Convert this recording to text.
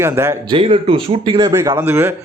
அந்த ஜெயிலர் 2 ஷூட்டிங்லேயே போய் கலந்து.